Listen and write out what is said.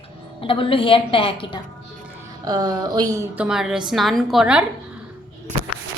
এটা বললো hair pack, এটা ওই তোমার স্নান করার।